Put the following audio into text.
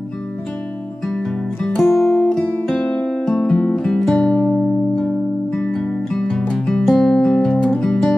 (no speech)